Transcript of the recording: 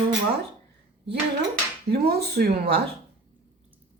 Var. Yarım limon suyum var.